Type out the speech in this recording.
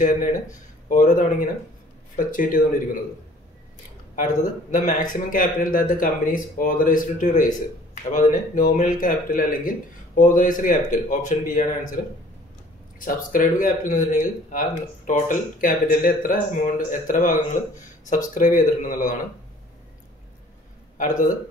ഷെയറിന്റെയാണ് ഓരോ തവണ ഇങ്ങനെ ഫ്ലക്ച്വേറ്റ് ചെയ്തുകൊണ്ടിരിക്കുന്നത്. അടുത്തത് the maximum capital that the company is authorised to raise. അപ്പോൾ അതിന് നോമിനൽ ക്യാപിറ്റൽ അല്ലെങ്കിൽ authorised capital, option B ആണ് answer. Subscribed capital എന്ന് വെച്ചിട്ടുണ്ടെങ്കിൽ ആ ടോട്ടൽ ക്യാപിറ്റലിന്റെ എത്ര എമൗണ്ട്, എത്ര ഭാഗങ്ങൾ സബ്സ്ക്രൈബ് ചെയ്തിട്ടുണ്ടെന്നുള്ളതാണ്. അടുത്തത്.